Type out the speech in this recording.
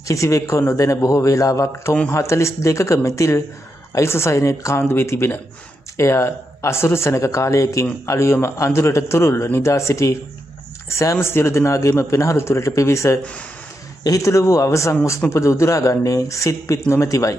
කිසිවෙක් හෝ නොදැන බොහෝ වේලාවක් ටොන් 42ක මෙතිල් අයිසොසයනේට් කාන්දුවේ තිබෙන. එය අසුරු සැනක කාලයකින් අලුයම අඳුරට තුරුල්ව නිදා සිටි සෑම සියලු දෙනාගේම පෙනහළු තුළට පිවිස එහි තුළ වූ අවසන් හුස්ම පොද උදුරා ගන්නේ සිත් පිත් නොමැතිවයි.